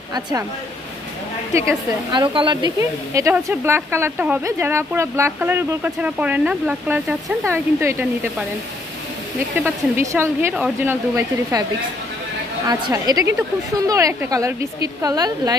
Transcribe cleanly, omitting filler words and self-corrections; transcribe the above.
আচ্ছা ঠিক আছে, আরও কালার দেখি। এটা হচ্ছে ব্ল্যাক কালারটা হবে। যারা পুরো ব্ল্যাক কালারের বোরকা ছাড়া পরেন না, ব্ল্যাক কালার চাচ্ছেন, তারা কিন্তু এটা নিতে পারেন। দেখতে পাচ্ছেন বিশাল ঘের, original Dubai cherry fabrics. আচ্ছা, এটা কিন্তু খুব সুন্দর একটা colour, biscuit colour, light.